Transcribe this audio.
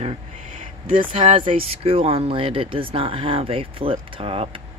This has a screw-on lid. It does not have a flip top.